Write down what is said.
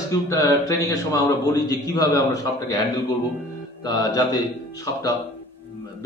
Rescue ট্রেনিংয়ের সময় আমরা বলি যে কিভাবে আমরা সাপটাকে হ্যান্ডেল করব, তা যাতে সাপটা।